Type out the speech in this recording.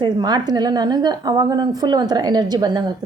ಮಾಡ್ತೀನಲ್ಲ, ನನಗೆ ಅವಾಗ ನಂಗೆ ಫುಲ್ ಒಂಥರ ಎನರ್ಜಿ ಬಂದಂಗೆ ಆಗ್ತದೆ.